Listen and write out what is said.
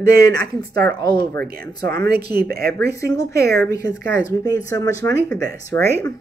Then I can start all over again. So I'm going to keep every single pair because, guys, we paid so much money for this, right?